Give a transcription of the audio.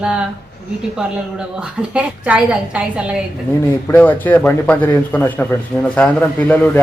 Beauty parlour కూడా పోవాలి. చాయ్ తాగి, చాయ్ చల్లగా అవుతుంది. నేను ఇప్పుడే వచ్చి బండి పంచర్ చేయించుకొని వచ్చిన ఫ్రెండ్స్. నిన్న సాయంత్రం పిల్లలు.